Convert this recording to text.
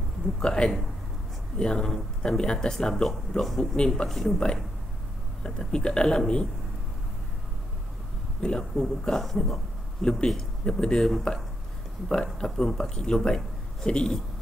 Bukaan yang kita ambil atas lah, blog book ni 4 KB. Tapi kat dalam ni bila aku buka, tengok lebih daripada 4 KB. Jadi.